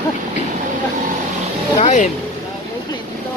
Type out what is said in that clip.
Kain.